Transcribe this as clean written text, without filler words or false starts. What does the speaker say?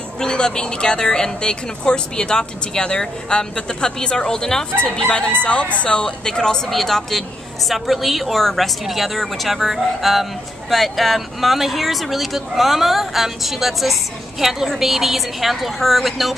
Really love being together, and they can of course be adopted together, but the puppies are old enough to be by themselves, so they could also be adopted separately or rescued together, whichever. But Mama here is a really good mama. She lets us handle her babies and handle her with no